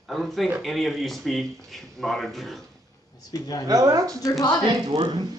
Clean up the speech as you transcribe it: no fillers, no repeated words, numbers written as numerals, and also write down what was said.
I don't think any of you speak modern. I speak giant. Oh, actually, Draconic. Dwarven.